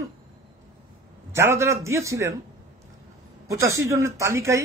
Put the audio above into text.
যারা যারা দিয়েছিলেন 85 জনের তালিকায়।